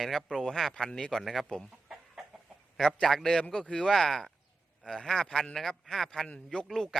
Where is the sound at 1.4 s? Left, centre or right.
Centre.